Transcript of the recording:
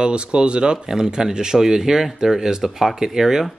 Let's close it up and let me kind of just show you it here. There is the pocket area.